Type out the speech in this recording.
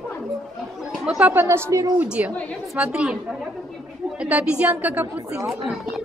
Мы, папа, нашли Руди. Смотри. Это обезьянка капуцинка.